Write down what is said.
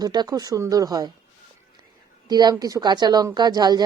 খুব সুন্দর হয়। দিলাম কিছু কাঁচা লঙ্কা, ঝাল।